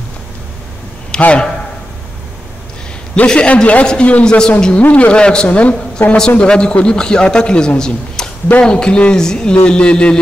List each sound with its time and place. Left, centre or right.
1.2 s a man's voice: left
3.3 s a man's voice: left